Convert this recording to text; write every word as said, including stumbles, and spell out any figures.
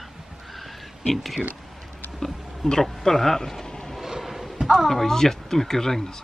Inte kul. Droppar det här. Det var jättemycket regn alltså.